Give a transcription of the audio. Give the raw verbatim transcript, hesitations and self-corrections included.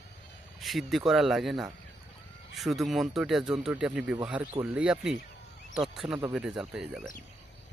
সিদ্ধি করা লাগে না। শুধু মন্ত্রটি আর যন্ত্রটি আপনি ব্যবহার করলেই আপনি তৎক্ষণাৎভাবে রেজাল্ট পেয়ে যাবেন।